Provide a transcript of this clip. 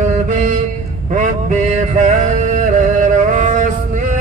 Hubbi khairil.